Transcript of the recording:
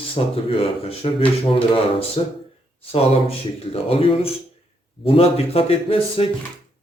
Satılıyor arkadaşlar. 5-10 lira arası sağlam bir şekilde alıyoruz. Buna dikkat etmezsek.